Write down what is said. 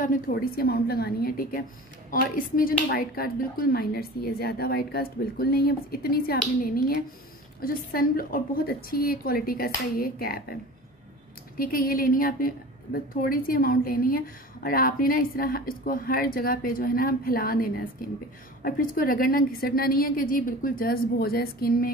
आपने थोड़ी सी अमाउंट लगानी है, ठीक है। और इसमें जो ना वाइट कास्ट बिल्कुल माइनर सी है, ज़्यादा वाइट कास्ट बिल्कुल नहीं है, बस इतनी सी आपने लेनी है। और जो सन और बहुत अच्छी ये क्वालिटी का इसका ये कैप है, ठीक है। ये लेनी है आपने, बस थोड़ी सी अमाउंट लेनी है और आपने ना इस तरह इसको हर जगह पे जो है ना फैला देना है स्किन पे। और फिर इसको रगड़ना घिसटना नहीं है कि जी बिल्कुल जज्ब हो जाए स्किन में।